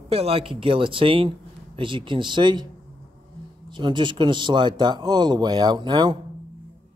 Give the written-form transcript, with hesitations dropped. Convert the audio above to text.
A bit like a guillotine, as you can see. So I'm just going to slide that all the way out now.